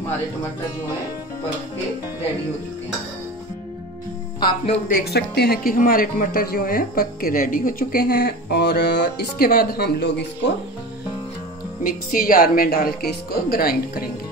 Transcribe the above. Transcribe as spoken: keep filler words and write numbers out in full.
हमारे टमाटर जो हैं पक के रेडी हो चुके हैं। आप लोग देख सकते हैं कि हमारे टमाटर जो हैं पक के रेडी हो चुके हैं। और इसके बाद हम लोग इसको मिक्सी जार में डाल के इसको ग्राइंड करेंगे।